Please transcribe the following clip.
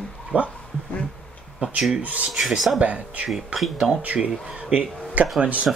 Tu vois? Donc si tu fais ça, ben, tu es pris dedans, tu es... Et 99